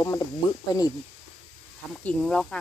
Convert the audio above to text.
มันจะบึไปนี่ ทำกิ่งเราหัก